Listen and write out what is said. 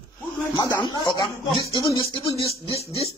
Madam, oga, even this.